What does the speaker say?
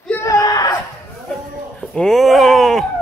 오!